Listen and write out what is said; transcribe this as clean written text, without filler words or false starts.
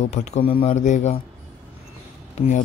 फटकों में मार देगा। तुम या।